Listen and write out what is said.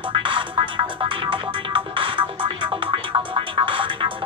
(no speech)